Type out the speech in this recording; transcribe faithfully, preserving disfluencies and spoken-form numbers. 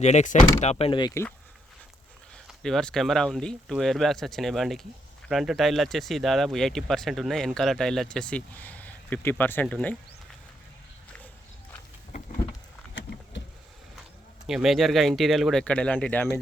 Z X I top end vehicle. Reverse camera ఉంది. Two air bags వచ్చినాయి బండికి. Front టైర్లు వచ్చేసి దాదాపు ఎయిటీ పర్సెంట్ ఉన్నాయి. వెనకాల టైర్లు వచ్చేసి ఫిఫ్టీ పర్సెంట్ ఉన్నాయి. ఇక మేజర్గా ఇంటీరియర్ కూడా ఎక్కడ ఎలాంటి డ్యామేజ్.